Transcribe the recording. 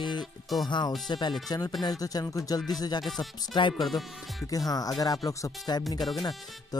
तो हाँ, उससे पहले चैनल पर नए तो चैनल को जल्दी से जाके सब्सक्राइब कर दो, क्योंकि हाँ अगर आप लोग सब्सक्राइब नहीं करोगे ना तो।